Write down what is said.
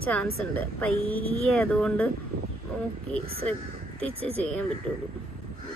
Chance ഉണ്ട്. പയ്യെ അതുകൊണ്ട് നോക്കി ശ്രദ്ധിച്ച് ചെയ്യാൻ പറ്റുള്ളൂ.